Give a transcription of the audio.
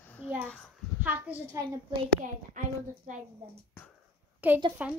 Yes. Hackers are trying to break in. I will defend them. Okay, defend.